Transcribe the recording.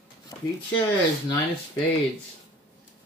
Peaches, 9 of spades.